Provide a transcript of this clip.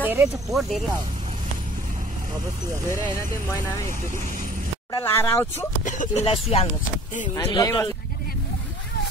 धेरै छ, फोहोर धेरै। धेरै होइन, त्यो महिनामा एकचोटि। लाएर आउँछु, तिमीलाई सुई हाल्नु छ। हामी यहीँ।